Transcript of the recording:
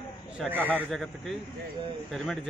శాకాహార జగత్తుకి పిరమిడ్.